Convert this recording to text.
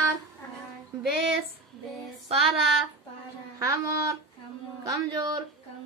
Base, पारा, हमर, कमजोर।